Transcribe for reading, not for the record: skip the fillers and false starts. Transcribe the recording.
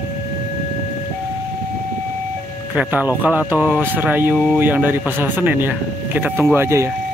Kereta lokal atau Serayu yang dari Pasar Senen ya? Kita tunggu aja ya.